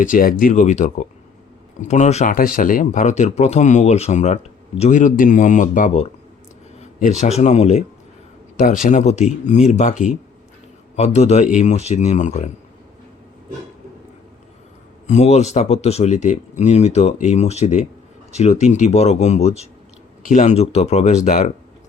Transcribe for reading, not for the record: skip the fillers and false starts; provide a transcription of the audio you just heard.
এক দীর্ঘ বিতর্ক। 1528 সালে ভারতের প্রথম মুঘল সম্রাট জহিরুদ্দিন মোহাম্মদ বাবর এর শাসনামলে তার সেনাপতি মীর বাকি অদ্বয় এই মসজিদ নির্মাণ করেন। মুঘল স্থাপত্য শৈলীতে নির্মিত এই মসজিদে ছিল তিনটি বড় গম্বুজ, খিলানযুক্ত প্রবেশদ্বার।